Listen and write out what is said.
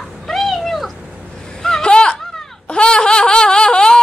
Ха! Ха-ха-ха-ха!